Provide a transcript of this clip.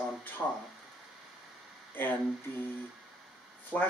On top, and the flash.